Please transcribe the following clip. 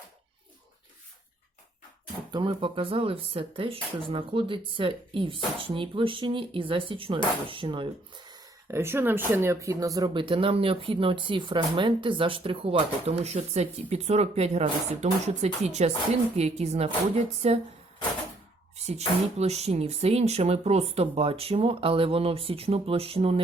Тобто ми показали все те, що знаходиться і в січній площині, і за січною площиною. Що нам ще необхідно зробити? Нам необхідно ці фрагменти заштрихувати, тому що це під 45 градусів, тому що це ті частинки, які знаходяться в січній площині. Все інше ми просто бачимо, але воно в січну площину не